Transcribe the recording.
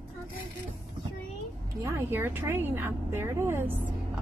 Yeah, I hear a train. There it is.